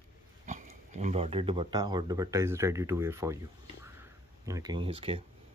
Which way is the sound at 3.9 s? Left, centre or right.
Centre.